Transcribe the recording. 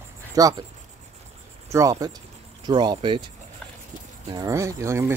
Drop it. Drop it. Drop it. All right, you're gonna